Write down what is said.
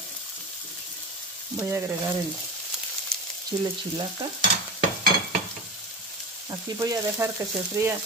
Voy a agregar el chile chilaca. Aquí voy a dejar que se fría.